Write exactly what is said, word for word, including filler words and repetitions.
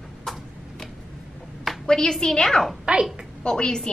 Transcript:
What do you see now? Bike. What will you see?